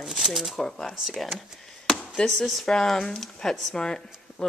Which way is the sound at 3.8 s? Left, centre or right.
Left.